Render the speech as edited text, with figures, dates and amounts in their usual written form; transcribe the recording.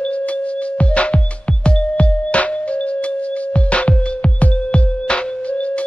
(no speech)